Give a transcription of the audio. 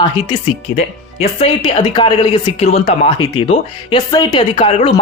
ಮಾಹಿತಿ ಸಿಕ್ಕಿದೆ. ಎಸ್ಐಟಿ ಅಧಿಕಾರಿಗಳಿಗೆ ಸಿಕ್ಕಿರುವಂತಹ ಮಾಹಿತಿ ಇದು. ಎಸ್ಐಟಿ ಅಧಿಕಾರಿಗಳು.